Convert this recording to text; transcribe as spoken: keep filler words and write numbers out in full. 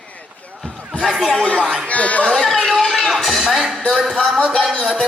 ใครมาโวยวาย เกิดเลย จะไปรู้ไหม เห็นไหมเดินทางมาไกลเหงื่อเต็ม